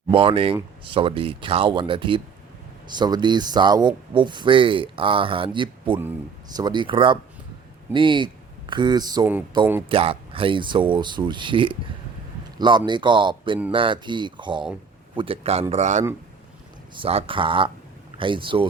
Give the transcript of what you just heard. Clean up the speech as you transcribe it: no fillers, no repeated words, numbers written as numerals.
Morning สวัสดีเช้าวันอาทิตย์ สวัสดีสาวกบุฟเฟ่อาหารญี่ปุ่น สวัสดีครับ นี่คือส่งตรงจากไฮโซซูชิ รอบนี้ก็เป็นหน้าที่ของผู้จัดการร้าน สาขาไฮโซ